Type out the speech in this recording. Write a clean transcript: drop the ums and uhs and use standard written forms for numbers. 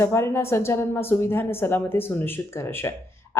સફારીના સંચાલનમાં સુવિધા અને સલામતી સુનિશ્ચિત કરે છે.